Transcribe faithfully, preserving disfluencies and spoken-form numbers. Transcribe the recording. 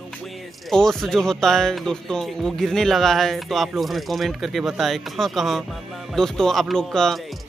ओस जो होता है दोस्तों वो गिरने लगा है। तो आप लोग हमें कमेंट करके बताएं कहाँ कहाँ दोस्तों आप लोग का।